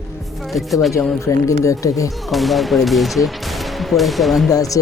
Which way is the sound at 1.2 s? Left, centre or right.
Left.